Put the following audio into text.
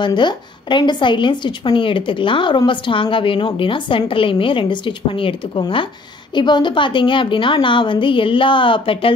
வந்து ரெண்டு சைட்லேயும் ஸ்டிச் பண்ணி எடுத்துக்கலாம். ரொம்ப ஸ்ட்ராங்காக வேணும் அப்படின்னா சென்டர்லேயுமே ரெண்டு ஸ்டிச் பண்ணி எடுத்துக்கோங்க. இப்போ வந்து பார்த்தீங்க அப்படின்னா நான் வந்து எல்லா பெட்டல்ஸ்.